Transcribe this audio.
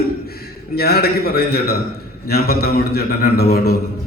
ഞാൻ ഇടയ്ക്ക് പറയും ചേട്ടാ, ഞാൻ 10-ാം വാർഡും ചേട്ടൻ 2-ാം വാർഡും.